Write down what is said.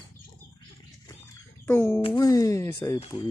โอ้ยใส่ปุ๋ย